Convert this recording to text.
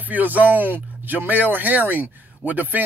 Philadelphia's own Jamel Herring will defend.